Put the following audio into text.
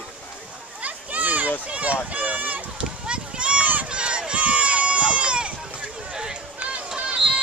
We need to rush the clock down.